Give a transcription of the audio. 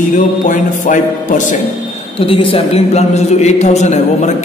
0.5%। तो देखिए sampling plan में से जो 8,000 है वो हमारा।